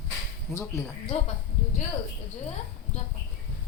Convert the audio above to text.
झोपली का? झोपा जुजू जुजू झोपा.